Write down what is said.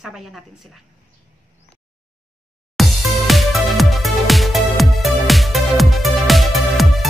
Sabayan natin sila.